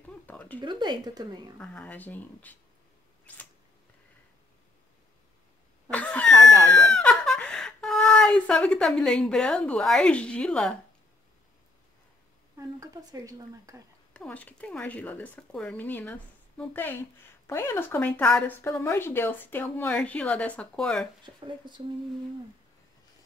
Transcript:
Com Toddy. Grudenta também, ó. Ah, gente. Vamos se cagar agora. Ai, sabe o que tá me lembrando? Argila. Eu nunca passei argila na cara. Então, acho que tem uma argila dessa cor, meninas. Não tem? Põe aí nos comentários, pelo amor de Deus, se tem alguma argila dessa cor. Já falei que eu sou menininha.